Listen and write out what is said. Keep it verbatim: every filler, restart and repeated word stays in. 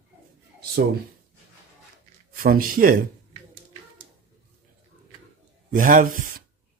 So from here, we have